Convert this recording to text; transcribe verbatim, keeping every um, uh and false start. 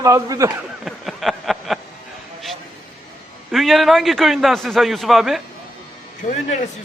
Az bir dur. Şşt. Ünye'nin hangi köyündensin sen Yusuf abi? Köyün neresi?